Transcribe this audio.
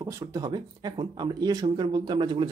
প্রকাশ করতে হবে। এখন আমরা এ এর সমীকরণ বলতে আমরা যেগুলো